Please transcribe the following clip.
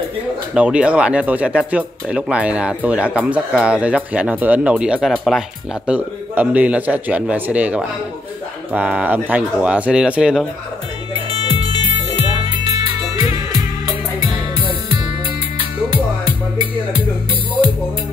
Đầu đĩa các bạn nhé, tôi sẽ test trước. Đấy, lúc này là tôi đã cắm dây jack khiển rồi, tôi ấn đầu đĩa cái là play là tự âm ly nó sẽ chuyển về CD các bạn. Và âm thanh của CD nó sẽ lên thôi. Đúng rồi, còn cái kia là cái đường kết nối của.